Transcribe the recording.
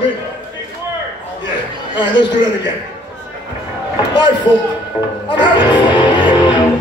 Yeah. All right, let's do that again. My fault. I'm having a fucking beer.